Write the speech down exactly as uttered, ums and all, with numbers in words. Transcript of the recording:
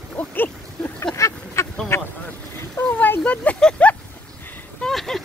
Okay. Come on. Oh my goodness.